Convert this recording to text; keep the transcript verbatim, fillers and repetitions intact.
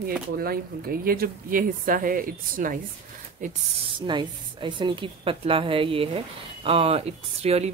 ये बोलना ही भूल गई, ये जो ये हिस्सा है it's nice, it's nice, ऐसा नहीं कि पतला है ये है, it's really.